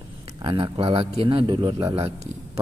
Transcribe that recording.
Anak lalakina dulur lalaki.